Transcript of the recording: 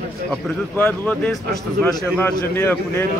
А преди това е било действаща. Значи една джамия, ако не е